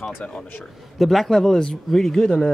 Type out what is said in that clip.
Content on the shirt. The black level is really good on